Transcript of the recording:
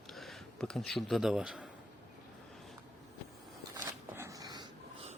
Bakın şurada da var.